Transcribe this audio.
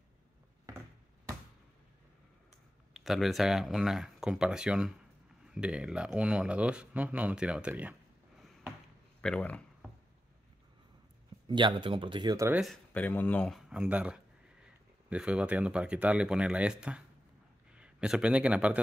Tal vez haga una comparación de la 1 a la 2. No, no, no tiene batería. Pero bueno, ya lo tengo protegido otra vez. Esperemos no andar después batallando para quitarle y ponerla esta. Me sorprende que en la parte